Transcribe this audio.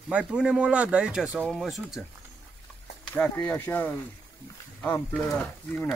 Mai punem o ladă aici sau o măsuță, dacă e așa amplă acțiunea.